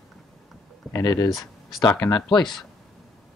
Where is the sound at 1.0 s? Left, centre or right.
Left.